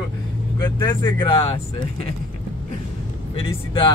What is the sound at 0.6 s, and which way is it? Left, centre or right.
Speech, centre.